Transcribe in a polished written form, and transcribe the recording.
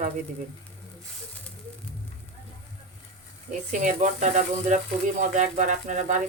দিবেন। এই সিমের ভর্তাটা বন্ধুরা খুবই মজা, একবার আপনারা বাড়ি।